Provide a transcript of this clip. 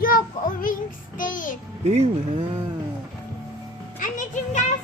Yok, o Winx değil. Değil mi? He. Anneciğim gel.